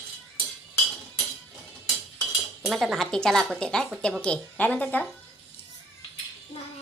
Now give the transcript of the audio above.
ते म्हणतात ना, हत्ती चला कुत्ते काय कुत्ते भुके, काय म्हणतात त्याला?